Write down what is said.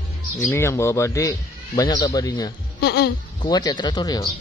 Ini yang bawa padi banyak gak padinya? Kuat ya traktor ya?